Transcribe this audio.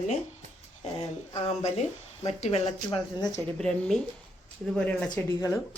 പിന്നെ ആമ്പൽ, മറ്റ് വെള്ളത്തിൽ വളരുന്ന ചെടി, ബ്രഹ്മി, ഇതുപോലെയുള്ള ചെടികളും.